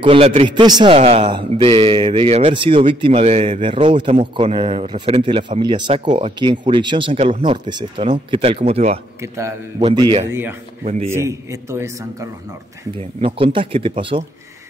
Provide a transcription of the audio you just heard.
Con la tristeza de haber sido víctima de robo, estamos con el referente de la familia Saco aquí en Jurisdicción San Carlos Norte, es esto, ¿no? ¿Qué tal? ¿Cómo te va? ¿Qué tal? Buen día. Buen día. Buen día. Sí, esto es San Carlos Norte. Bien. ¿Nos contás qué te pasó?